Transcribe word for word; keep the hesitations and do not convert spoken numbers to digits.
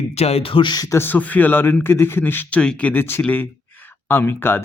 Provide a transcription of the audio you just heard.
গির্জায় ধর্ষিতা সোফিয়া লরেনকে দেখে নিশ্চয়ই কেঁদেছিলে, আমি কাঁদি।